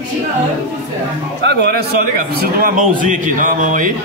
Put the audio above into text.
Agora é só ligar. Preciso de uma mãozinha aqui, dá uma mão aí.